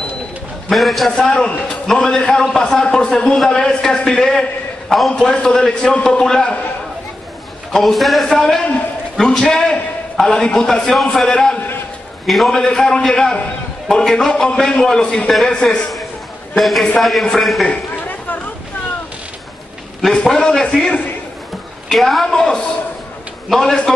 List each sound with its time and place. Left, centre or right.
0.7 s a man's voice: centre
7.7 s a man's voice: centre
16.5 s a man's voice: centre
17.6 s a sound: left
20.2 s a man's voice: centre
21.8 s a man's voice: centre